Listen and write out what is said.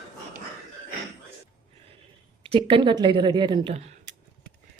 Chicken cutlet ready ആയിട്ടുണ്ട്.